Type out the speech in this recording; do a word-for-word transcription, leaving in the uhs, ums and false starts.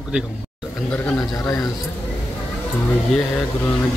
दिखाऊंगा अंदर का नज़ारा यहाँ से। तो ये है गुरु नानक।